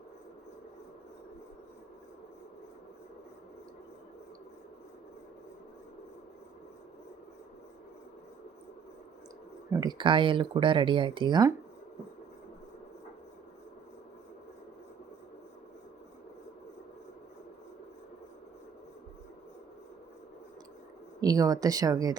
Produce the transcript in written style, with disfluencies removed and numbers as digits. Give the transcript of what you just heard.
ನೋಡಿ, ಕಾಯಲ್ಲೂ ಕೂಡ ರೆಡಿ ಆಯ್ತು. ಈಗ ಒತ್ತೆ ಶಾವಿಗೆ.